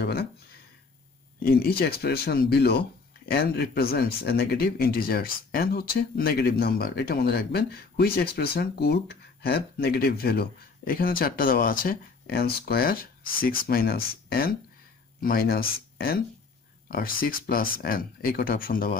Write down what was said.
যাবে না। In each expression below, n represents a negative integers. N হচ্ছে negative number, এটা মনে রাখবেন। Which expression could have negative value? এখানে চারটা দেওয়া আছে, n square, 6 minus n, minus n আর 6 plus n, এই কটা অপশন দেওয়া।